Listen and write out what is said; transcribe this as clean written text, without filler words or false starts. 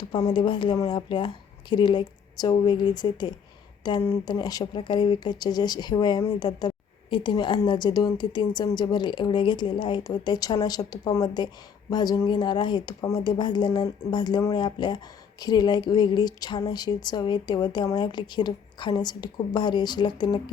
तुपामध्ये भाजल्यामुळे आपल्या खिरीला एक चव वेगळीच येते. त्यानंतर अशा प्रकारे विकतच्या ज्या शेवया मिळतात, तर इथे मी अंदाजे 2 ते 3 चमचे भरेल एवढे घेतलेले आहेत व त्या छान अशा तुपामध्ये भाजून घेणार आहे. तुपामध्ये भाजल्यामुळे आपल्या खिरीला एक वेगळी छान अशी चव येते व त्यामुळे आपली खीर खाण्यासाठी खूप भारी अशी लागते. नक्की.